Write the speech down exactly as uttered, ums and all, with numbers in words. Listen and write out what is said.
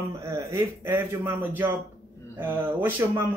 Uh, have, have your mom a job? Uh, what's your mom?